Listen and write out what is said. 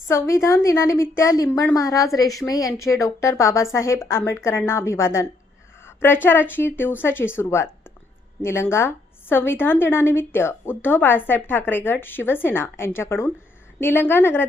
संविधान दिनानिमित्त लिंबण महाराज रेशमे यांचे डॉक्टर बाबासाहेब आंबेडकरांना अभिवादन. प्रचाराची दिवसाची सुरुवात. निलंगा. संविधान दिनानिमित्त उद्धव बाळासाहेब ठाकरे गट, शिवसेना यांच्याकडून निलंगा.